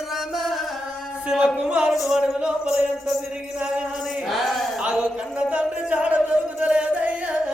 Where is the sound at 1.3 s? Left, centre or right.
Centre.